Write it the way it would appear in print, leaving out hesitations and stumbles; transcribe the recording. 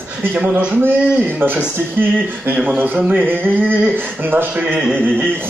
Ему нужны наши стихи, ему нужны наши.